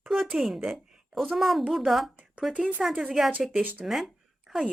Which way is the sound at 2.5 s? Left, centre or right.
Centre.